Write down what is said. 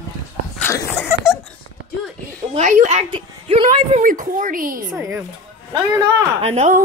Dude, why are you acting? You're not even recording. Yes, I am. No, you're not. I know.